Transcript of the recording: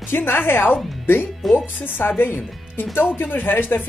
Que na real bem pouco se sabe ainda. Então o que nos resta é